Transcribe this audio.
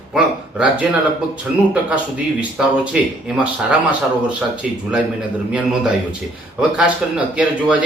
પણ રાજ્યના લગભગ 96% સુધી વિસ્તારો છે એમાં સારામાં સારો વરસાદ છે જુલાઈ મહિના દરમિયાન નોંધાયો છે. હવે ખાસ કરીને અત્યારે જોવા